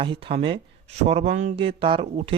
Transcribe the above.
থামে, সর্বাঙ্গে তার উঠে।